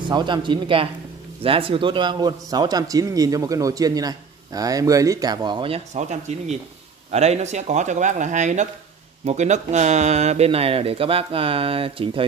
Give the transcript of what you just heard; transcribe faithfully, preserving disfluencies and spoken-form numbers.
sáu trăm chín mươi k, giá siêu tốt cho bác luôn, sáu trăm chín mươi nghìn cho một cái nồi chiên như này. Đấy, mười lít cả vỏ các bác nhé, sáu trăm chín mươi nghìn. Ở đây nó sẽ có cho các bác là hai cái nấc, một cái nấc à, bên này là để các bác à, chỉnh thời.